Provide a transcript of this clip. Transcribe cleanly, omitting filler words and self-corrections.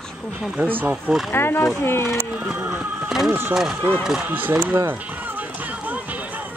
Un sans faute. Ah non, c'est... Un sans faute, et puis ça y va.